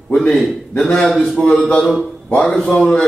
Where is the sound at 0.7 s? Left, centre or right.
Centre.